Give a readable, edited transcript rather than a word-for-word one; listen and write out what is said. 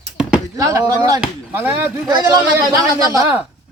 লালটা পুরা উড়াই দিল। মানে দুই এই যে লালটা ভাই, লালটা, লালটা। না।